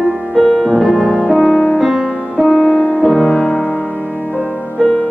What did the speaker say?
(no speech)